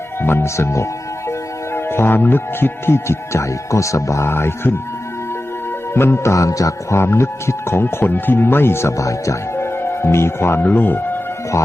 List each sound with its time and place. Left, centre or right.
0.2 s speech: left
5.9 s music: left
7.0 s speech: left
9.8 s speech: left